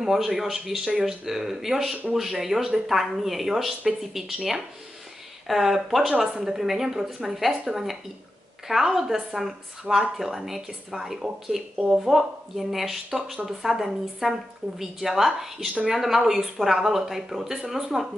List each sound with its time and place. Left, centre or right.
0.0 s a woman's voice: centre
6.1 s speech: centre